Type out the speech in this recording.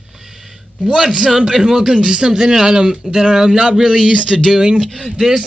What's up, and welcome to something that I'm not really used to doing. This.